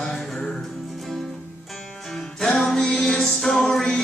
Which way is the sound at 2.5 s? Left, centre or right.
Centre.